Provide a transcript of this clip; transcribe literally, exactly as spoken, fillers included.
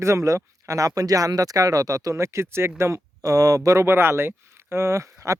जमलं आणि आपण जे अंदाज काढला होता तो नक्कीच एकदम अ, बरोबर आला आहे.